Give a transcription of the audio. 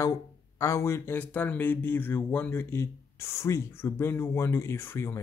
I will install maybe the One UI 3, the brand new One UI 3 on my